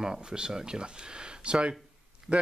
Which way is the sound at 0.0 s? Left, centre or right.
Centre.